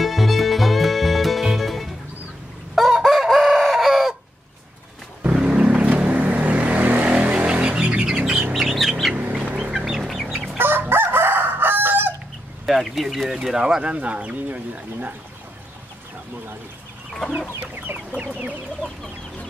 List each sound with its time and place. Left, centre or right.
0.0 s music: centre
2.7 s chicken: centre
5.3 s vehicle: right
7.2 s bird: right
8.5 s bird: centre
9.3 s bird: right
9.7 s chicken: centre
10.6 s chicken: right
12.6 s a sound: centre
13.8 s a sound: right
17.6 s chicken: right